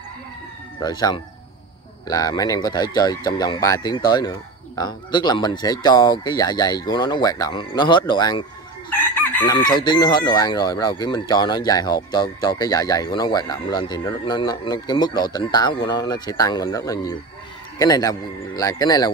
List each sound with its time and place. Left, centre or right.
0.7 s speech: centre
8.9 s chicken: centre
9.7 s speech: centre